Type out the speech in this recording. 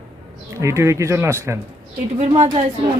ইউটিউবে কি জন্য আসলেন? ইউটিউবের মাঝে আইসি।